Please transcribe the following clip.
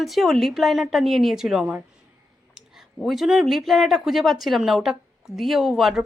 ও lip লাইনারটা নিয়ে নিয়েছিল আমার, ওই জন্য লিপ লাইনারটা খুঁজে পাচ্ছিলাম না, ওটা দিয়ে ও ওয়ার্ড্রোব।